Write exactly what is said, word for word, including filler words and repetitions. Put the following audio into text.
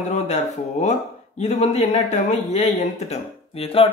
வந்துடும். தேர்ஃபோர் இது வந்து என்ன term? ஏ nth term. இது எத்தனை?